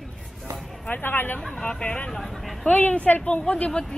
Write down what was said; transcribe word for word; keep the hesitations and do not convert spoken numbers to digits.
Akala mo, makapera lang. Pera. Hoy, yung cellphone ko, di mo.